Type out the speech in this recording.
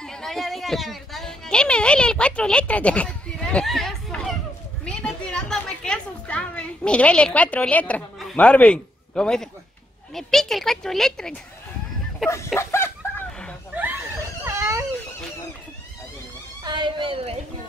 Que no le diga la verdad. ¿Qué me duele el cuatro letras? Mire, tirándome queso, sabe. Me duele el cuatro letras. Marvin, ¿cómo dice? Me pica el cuatro letras. Ay, me duele.